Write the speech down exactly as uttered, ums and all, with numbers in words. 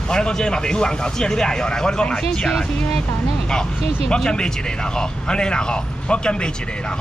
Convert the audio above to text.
我来讲这个嘛袂赴红头，这个你欲爱哦，来，我咧讲来，这个来。哦，我减卖一个啦吼，按呢啦吼，我减卖一个啦。